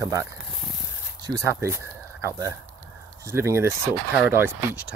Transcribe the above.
Come back. She was happy out there. She's living in this sort of paradise beach town.